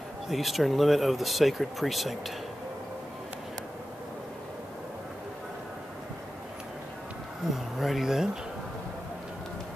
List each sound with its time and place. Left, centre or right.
0.3 s speech: centre
7.5 s speech: centre